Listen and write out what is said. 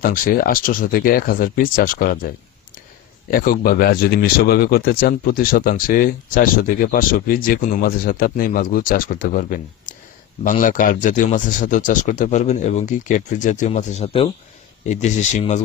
শতাংশে 800 থেকে 1000 পিস চাষ করা যায় এককভাবে। আর যদি মিশ্রভাবে করতে চান, প্রতি শতাংশে 400 থেকে 500 পিস যে কোনো মাছের সাথে আপনি এই মাছগুলো চাষ করতে পারবেন। বাংলা কার্প জাতীয় মাছের সাথেও চাষ করতে পারবেন এবং কি ক্যাটফিশ জাতীয় মাছের সাথেও এই দেশি শিং মাছ।